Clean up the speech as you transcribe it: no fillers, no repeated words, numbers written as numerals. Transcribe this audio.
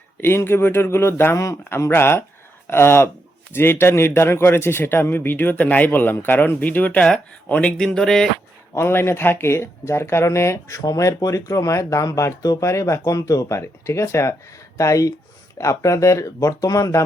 এই ইনকিউবেটরগুলোর দাম আমরা যেটা নির্ধারণ করেছি সেটা আমি ভিডিওতে নাই বললাম, কারণ ভিডিওটা অনেক দিন ধরে অনলাইনে থাকে, যার কারণে সময়ের পরিক্রমায় দাম বাড়তেও পারে বা কমতেও পারে, ঠিক আছে। তাই আপনাদের বর্তমান দাম।